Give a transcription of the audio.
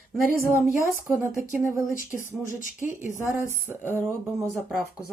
Нарізала м'яско на такі невеличкі смужечки і зараз робимо заправку.